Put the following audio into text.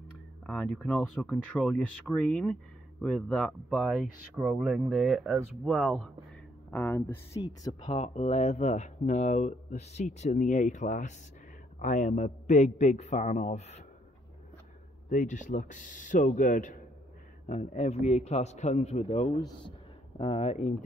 And you can also control your screen with that by scrolling there as well. And the seats are part leather. Now, the seats in the A-Class, I am a big, big fan of. They just look so good. And every A-Class comes with those in